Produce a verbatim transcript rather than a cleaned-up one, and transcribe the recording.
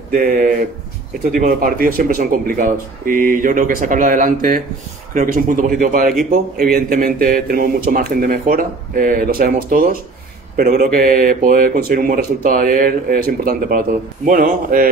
De estos tipos de partidos siempre son complicados y yo creo que sacarlo adelante creo que es un punto positivo para el equipo. Evidentemente tenemos mucho margen de mejora, eh, lo sabemos todos, pero creo que poder conseguir un buen resultado ayer es importante para todos. Bueno, eh,